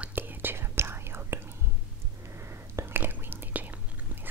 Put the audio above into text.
10 febbraio 2015. Mi